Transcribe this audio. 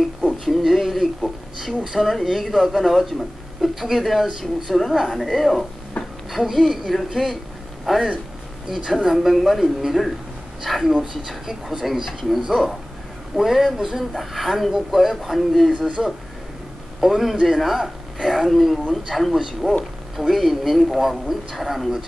있고 김정일이 있고 시국선언 얘기도 아까 나왔지만 북에 대한 시국선언은 안 해요. 북이 이렇게 아니 2300만 인민을 자유 없이 저렇게 고생시키면서 왜 무슨 한국과의 관계에 있어서 언제나 대한민국은 잘못이고 북의 인민공화국은 잘하는 것처럼.